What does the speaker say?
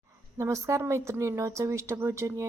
नमस्कार मैत्रिणींनो, चविष्ट भोजन या.